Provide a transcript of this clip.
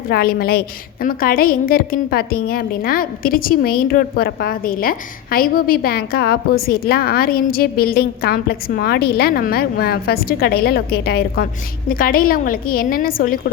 விராலிமலை. நம்ம கடை எங்கே இருக்குதுன்னு பார்த்தீங்க அப்படின்னா, திருச்சி மெயின் ரோட் போகிற பாதையில் ஐஓபி பேங்க்கு ஆப்போசிட்டில் RMJ building complex மாடியில் நம்ம ஃபஸ்ட்டு கடையில் லொக்கேட் ஆகிருக்கோம். இந்த கடையில் உங்களுக்கு என்னென்ன சொல்லி.